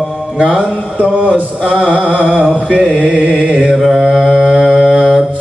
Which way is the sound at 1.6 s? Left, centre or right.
Right.